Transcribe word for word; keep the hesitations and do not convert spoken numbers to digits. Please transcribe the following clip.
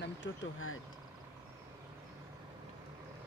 Na mtoto hadi.